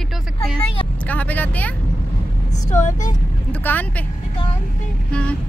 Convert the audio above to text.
हो सकते हैं। कहाँ पे जाते हैं? स्टोर पे, दुकान पे। दुकान पे।